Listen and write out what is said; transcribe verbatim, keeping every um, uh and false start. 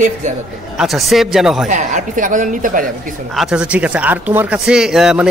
Safe জায়গাতে। আচ্ছা, safe যেন হয়। হ্যাঁ, আর পিছনে কাগজ নিতে পারি আমি পিছনে। আচ্ছা আচ্ছা, ঠিক আছে। আর তোমার কাছে মানে।